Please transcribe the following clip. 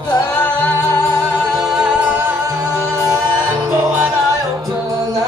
But when I open